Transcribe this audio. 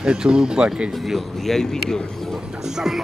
Это батя сделал, я видел его.